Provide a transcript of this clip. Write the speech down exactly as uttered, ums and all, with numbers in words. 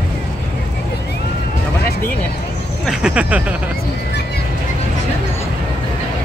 Dapat es dingin ya?